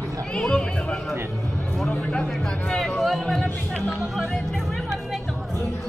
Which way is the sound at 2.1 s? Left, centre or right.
Centre.